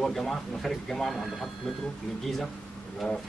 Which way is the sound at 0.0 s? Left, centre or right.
Centre.